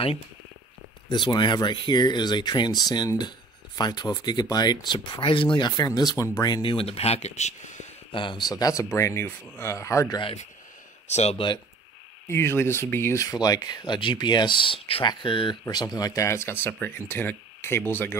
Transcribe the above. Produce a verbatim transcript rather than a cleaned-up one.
This one I have right here is a Transcend five twelve gigabyte. Surprisingly, I found this one brand new in the package. Uh, so that's a brand new uh, hard drive. So, but usually this would be used for like a G P S tracker or something like that. It's got separate antenna cables that go